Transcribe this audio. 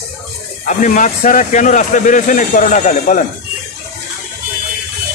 আপনি মাস্ক ছাড়া কেন রাস্তায় বেরোছেন এই করোনাকালে, বলেন?